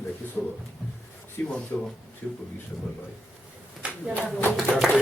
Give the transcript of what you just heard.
Такі солодкі. Всім вам цього, всім побільше бажаю. Дякую.